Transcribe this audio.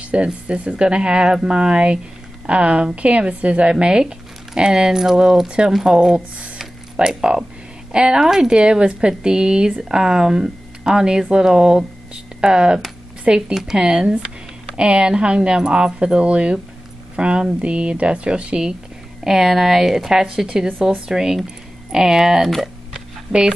Since this is going to have my canvases I make, and then the little Tim Holtz light bulb. And all I did was put these on these little safety pins and hung them off of the loop from the Industrial Chic, and I attached it to this little string, and basically.